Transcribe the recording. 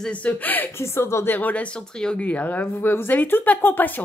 Et ceux qui sont dans des relations triangulaires. Vous avez toute ma compassion.